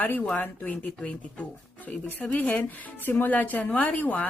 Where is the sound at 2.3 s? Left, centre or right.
Left.